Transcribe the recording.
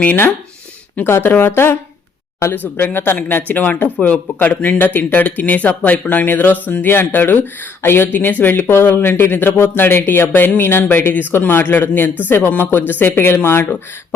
మీనా. ఇంకా ఆ తర్వాత వాళ్ళు శుభ్రంగా తనకు నచ్చిన వంట కడుపు నిండా తింటాడు. తినేసి అప్ప ఇప్పుడు నాకు నిద్ర వస్తుంది అంటాడు. అయ్యో తినేసి వెళ్ళిపోవాలంటే నిద్రపోతున్నాడు ఏంటి ఈ అబ్బాయిని మీనాని బయటికి తీసుకొని మాట్లాడుతుంది. ఎంతసేపు అమ్మ కొంచెంసేపు వెళ్ళి.